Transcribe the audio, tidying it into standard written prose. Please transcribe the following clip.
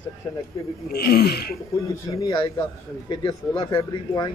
Construction activity होगी, उनको तो कोई यकीन ही आएगा कि ये 16 फरवरी को आएंगे।